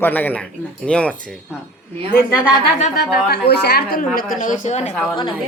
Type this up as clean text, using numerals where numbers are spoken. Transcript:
না কেনা নিয়ম আছে। দাদা দাদা দাদা, ওইসে আর তো লুলে তো ওইসে অনেক অনেক।